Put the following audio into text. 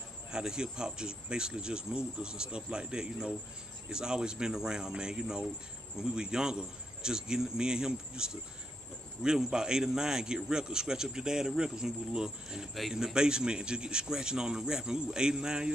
How the hip hop just basically just moved us and stuff like that. You know, it's always been around, man. You know, when we were younger, just getting, me and him used to really about 8 or 9 get records, scratch up your daddy records when we were little in the basement and just get scratching on the rapping. We were 8 or 9 years.